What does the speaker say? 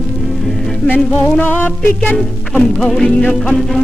Men vågner op igen, kom Karoline, kom.